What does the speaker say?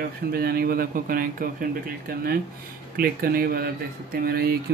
Option पे जाने के बाद आपको कनेक्ट के ऑप्शन पे क्लिक करना है। क्लिक करने के बाद आप देख सकते हैं मेरा ये क्यों।